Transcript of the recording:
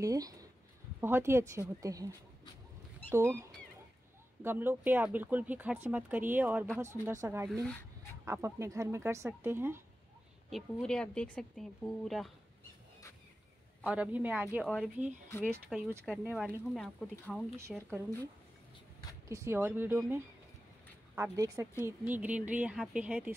लिए बहुत ही अच्छे होते हैं। तो गमलों पे आप बिल्कुल भी खर्च मत करिए और बहुत सुंदर सा गार्डनिंग आप अपने घर में कर सकते हैं। ये पूरे आप देख सकते हैं पूरा। और अभी मैं आगे और भी वेस्ट का यूज करने वाली हूँ, मैं आपको दिखाऊंगी, शेयर करूँगी किसी और वीडियो में। आप देख सकते हैं इतनी ग्रीनरी यहाँ पे है। तो।